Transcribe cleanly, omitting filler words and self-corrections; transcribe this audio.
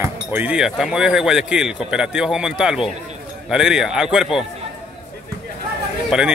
Hoy día estamos desde Guayaquil, Cooperativa Juan Montalvo. La alegría, al cuerpo. Para